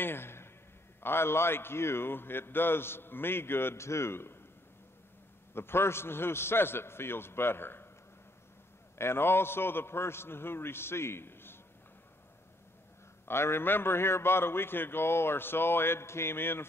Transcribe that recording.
I like you, it does me good too. The person who says it feels better, and also the person who receives. I remember here about a week ago or so, Ed came in.